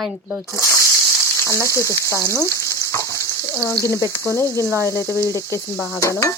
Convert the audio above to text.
ఇంట్లోకి అన్న చూపిస్తాను. గిన్నె పెట్టుకొని గిన్నెలో ఆయిల్ అయితే వేడెక్కేసింది బాగాను.